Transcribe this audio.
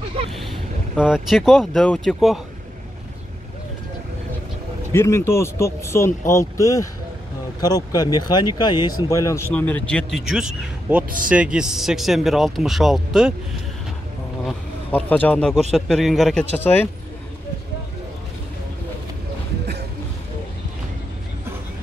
Тико, Дэу Тико 1996, коробка механика, ээсинин байланыш номери 738 81 66. Арка жагында көрсөтүп бергенге аракет жасайын.